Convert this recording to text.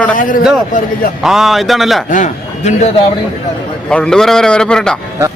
ആ, ഇതാണല്ലേ? ഇതുണ്ട് അവിടെ. അവിടെ ഉണ്ട്. വരെ വരെ വരെ പോരട്ടാ.